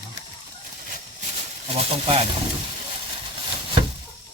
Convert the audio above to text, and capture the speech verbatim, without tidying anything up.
เอาบอกต้องป้าเนี่ย